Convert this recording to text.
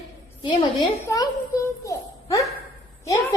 ఏమది? ఏం?